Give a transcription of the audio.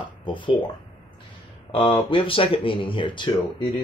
Before. We have a second meaning here too. It